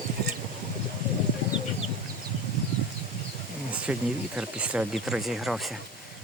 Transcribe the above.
Сьогодні вітер після обід розігрався.